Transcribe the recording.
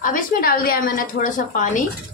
अब इसमें डाल दिया है मैंने थोड़ा सा पानी।